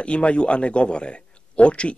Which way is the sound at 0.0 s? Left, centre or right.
Left.